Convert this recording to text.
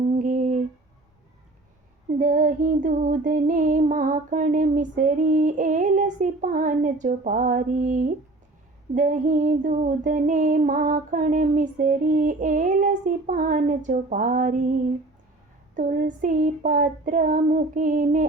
અંગે. દહીં દૂધને માખણ મિસરી એલસી પાન ચોપારી. દહીં દૂધને માખણ મિસરી એલસી પાન ચોપારી. તુલસી પાત્ર મૂકીને.